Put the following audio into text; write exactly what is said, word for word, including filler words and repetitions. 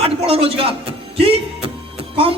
বড় রোজগার। কি কম?